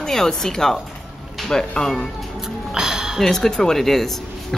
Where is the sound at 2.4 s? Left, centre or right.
Centre.